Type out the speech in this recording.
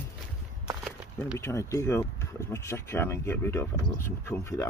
I'm going to be trying to dig up as much as I can and get rid of. I've got some comfrey that